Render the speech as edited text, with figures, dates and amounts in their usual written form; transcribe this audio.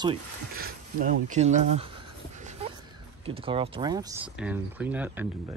Sweet. Now we can get the car off the ramps and clean that engine bay.